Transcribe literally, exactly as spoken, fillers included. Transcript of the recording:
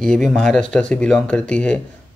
ये भी महाराष्ट्र से बिलोंग करती है।